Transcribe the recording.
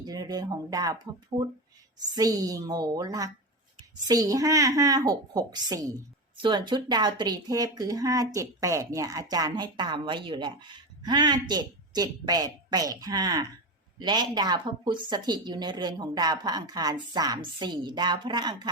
อยู่ในเรือนของดาวพระพุธ4โงลัก 455664 ส่วนชุดดาวตรีเทพคือ 578 เนี่ย อาจารย์ให้ตามไว้อยู่แล้ว 57 78 85 และดาวพระพุธสถิตอยู่ในเรือนของดาวพระอังคาร 34 ดาวพระอังคาร